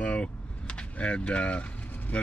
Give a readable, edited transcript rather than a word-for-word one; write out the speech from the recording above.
Below and let